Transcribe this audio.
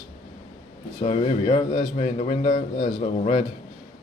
So here we go, there's me in the window, there's little Red.